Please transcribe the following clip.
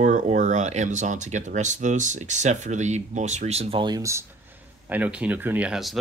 Or Amazon to get the rest of those, except for the most recent volumes. I know Kinokuniya has